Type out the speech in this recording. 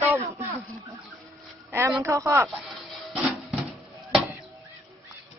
ต้ม แล้วมันเข้าคอก